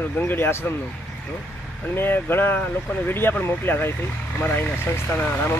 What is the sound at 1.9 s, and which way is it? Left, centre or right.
Speech, left.